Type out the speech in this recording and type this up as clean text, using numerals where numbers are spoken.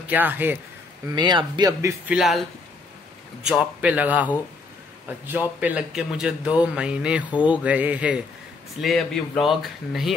क्या है, मैं अभी अभी फिलहाल जॉब पे लगा हूँ और जॉब पे लग के मुझे 2 महीने हो गए हैं, इसलिए अभी व्लॉग नहीं।